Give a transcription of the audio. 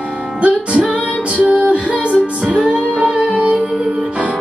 The time to hesitate.